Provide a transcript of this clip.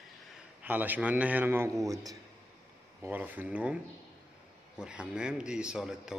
على شمالنا هنا موجود غرف النوم والحمام. دي صالة.